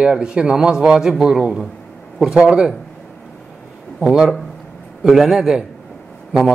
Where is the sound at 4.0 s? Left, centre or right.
Centre.